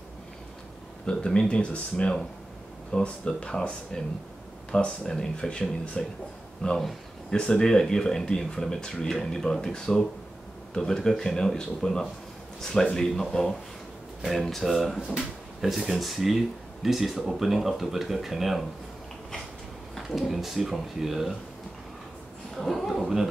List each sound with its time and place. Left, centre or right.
1.0 s speech: centre
20.1 s speech: centre
22.6 s speech: centre
23.0 s speech: centre